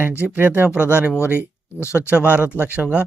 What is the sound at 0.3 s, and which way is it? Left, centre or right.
Speech, right.